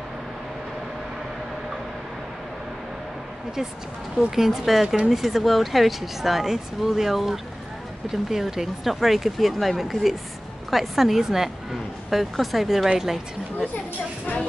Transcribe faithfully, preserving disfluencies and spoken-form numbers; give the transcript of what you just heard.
We're just walking into Bergen, and this is a World Heritage Site, this, of all the old wooden buildings. Not very good for you at the moment because it's quite sunny, isn't it? Mm. But we'll cross over the road later and have a look.